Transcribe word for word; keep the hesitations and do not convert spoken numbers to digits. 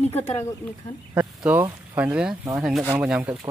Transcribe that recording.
ᱱᱤᱠᱟᱹ ᱛᱟᱨᱟ ᱜᱚᱫ ᱞᱮᱠᱷᱟᱱ᱾ ᱛᱚ ᱯᱷᱟᱭᱱᱟᱞᱤ ᱱᱚᱜᱼᱚᱭ ᱱᱤᱱᱟᱹᱜ ᱜᱟᱱ ᱵᱚᱱ ᱧᱟᱢ ᱠᱮᱫ ᱠᱚᱣᱟ।